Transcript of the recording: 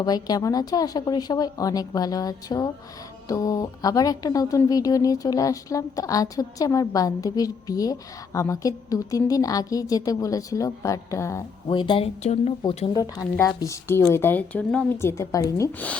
সবাই কেমন আছো? আশা করি সবাই অনেক ভালো আছো। তো আবার একটা নতুন ভিডিও নিয়ে চলে আসলাম। তো আজ হচ্ছে আমার বান্ধবীর বিয়ে। আমাকে 2-3 দিন আগেই যেতে বলেছিল, বাট ওয়েদারের জন্য, প্রচণ্ড ঠান্ডা বৃষ্টি ওয়েদারের জন্য আমি যেতে পারিনি।